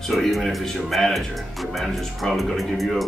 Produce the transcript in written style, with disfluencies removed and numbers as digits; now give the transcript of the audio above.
So even if it's your manager, your manager's probably going to give you a